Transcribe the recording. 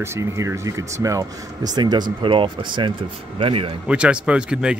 Kerosene heaters you could smell. This thing doesn't put off a scent of anything, which I suppose could make